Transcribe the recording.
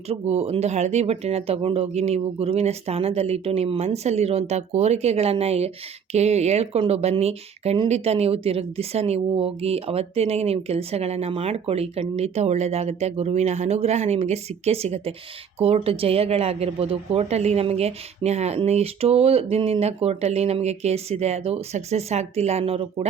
ಒಂದು ಹಳದಿ ಬಟ್ಟೆನ ತಗೊಂಡೋಗಿ ನೀವು ಗುರುವಿನ ಸ್ಥಾನದಲ್ಲಿಟ್ಟು ನಿಮ್ಮ ಮನಸ್ಸಲ್ಲಿರುವಂಥ ಕೋರಿಕೆಗಳನ್ನು ಹೇಳ್ಕೊಂಡು ಬನ್ನಿ. ಖಂಡಿತ ನೀವು ತಿರುಗಿ ದಿವಸ ನೀವು ಹೋಗಿ ಅವತ್ತೇ ನೀವು ಕೆಲಸಗಳನ್ನು ಮಾಡ್ಕೊಳ್ಳಿ, ಖಂಡಿತ ಒಳ್ಳೆಯದಾಗುತ್ತೆ. ಗುರುವಿನ ಅನುಗ್ರಹ ನಿಮಗೆ ಸಿಕ್ಕೇ ಸಿಗುತ್ತೆ. ಕೋರ್ಟ್ ಜಯಗಳಾಗಿರ್ಬೋದು, ಕೋರ್ಟಲ್ಲಿ ನಮಗೆ ಎಷ್ಟೋ ದಿನದಿಂದ ಕೋರ್ಟಲ್ಲಿ ನಮಗೆ ಕೇಸಿದೆ, ಅದು ಸಕ್ಸಸ್ ಆಗ್ತಿಲ್ಲ ಅನ್ನೋರು ಕೂಡ.